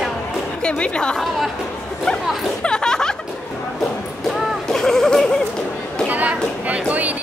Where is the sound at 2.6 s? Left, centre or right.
Centre.